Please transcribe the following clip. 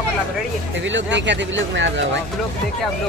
Ready है। Vlog देखा थे, वीलॉग में आ जाओ भाई। वीलॉग देखा।